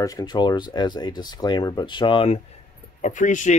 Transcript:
Controllers as a disclaimer. But Sean, appreciate.